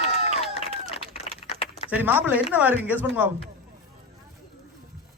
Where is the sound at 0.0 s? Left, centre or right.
Left.